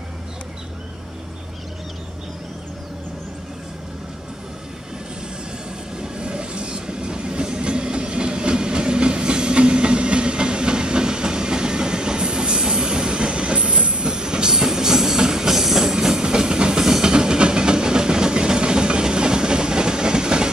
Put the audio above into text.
(no speech)